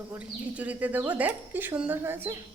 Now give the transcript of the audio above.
করি খিচুড়িতে দেবো। দেখ কি সুন্দর হয়েছে।